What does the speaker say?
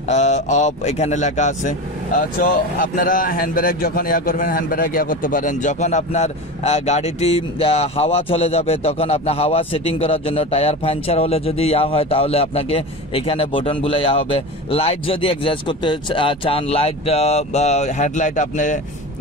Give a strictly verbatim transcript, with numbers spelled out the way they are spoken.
Of এখানে লেখা আছে। সো আপনারা হ্যান্ড ব্রেক যখন ইয়া করবেন, হ্যান্ড ব্রেক ইয়া করতে পারেন। যখন আপনার গাড়িটি হাওয়া চলে যাবে, তখন আপনার হাওয়া সেটিং করার জন্য টায়ার পাঞ্চার হলে যদি ইয়া হয়, তাহলে আপনাকে এখানে বটনগুলো ইয়া হবে। লাইট যদি অ্যাডজাস্ট করতে চান, লাইট, হেডলাইট আপনি।